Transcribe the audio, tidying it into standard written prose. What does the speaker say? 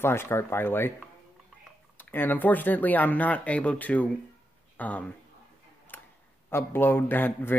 Flashcart, by the way. And unfortunately, I'm not able to upload that